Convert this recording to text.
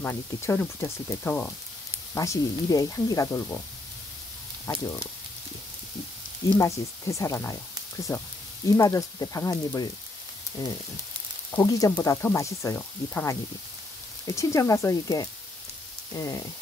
이렇게 전을 부쳤을 때 더 맛이 입에 향기가 돌고 아주 이 맛이 되살아나요. 그래서 이 맛 없을 때 방아잎을 고기전보다 더 맛있어요. 이 방아잎이. 친정 가서 이렇게.